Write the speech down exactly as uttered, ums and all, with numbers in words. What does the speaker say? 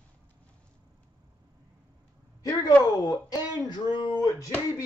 Here we go, Andrew J B.